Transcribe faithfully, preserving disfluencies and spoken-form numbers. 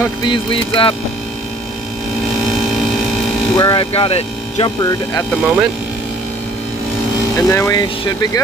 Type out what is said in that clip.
Hook these leads up to where I've got it jumpered at the moment, and then we should be good.